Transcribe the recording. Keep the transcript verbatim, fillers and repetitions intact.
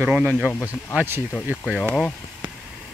들어오는 요 무슨 아치도 있고요.